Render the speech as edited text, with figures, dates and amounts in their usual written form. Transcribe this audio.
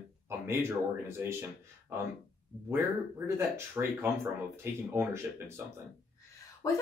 A major organization. Where did that trait come from of taking ownership in something? Well, I